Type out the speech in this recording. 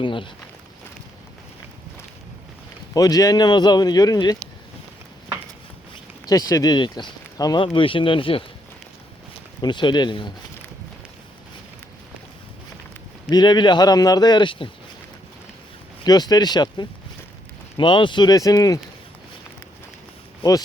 Bunları. O cehennem azabını görünce keşke diyecekler. Ama bu işin dönüşü yok. Bunu söyleyelim yani. Bile bile haramlarda yarıştın. Gösteriş yaptın. Maun suresinin o